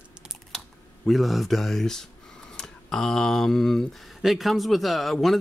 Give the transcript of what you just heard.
We love dice. It comes with one of